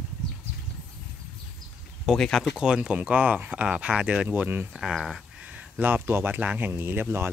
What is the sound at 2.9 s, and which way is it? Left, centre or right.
Speech, right.